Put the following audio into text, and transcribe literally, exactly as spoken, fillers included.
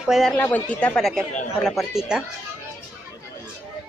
Puede dar la vueltita para que por la puertita.